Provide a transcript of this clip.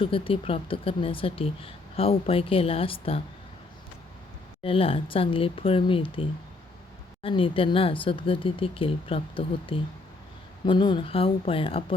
गती प्राप्त करण्यासाठी हा उपाय केला असता आपल्याला चांगले फळ मिळते आणि त्यांना सद्गती देखील प्राप्त होते. म्हणून हा उपाय आपण.